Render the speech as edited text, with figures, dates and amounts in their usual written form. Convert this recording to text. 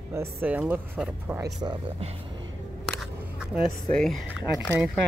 Let's see, I'm looking for the price of it. Let's see, I can't find.